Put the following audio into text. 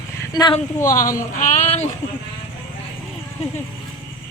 น้ำท่วมทาง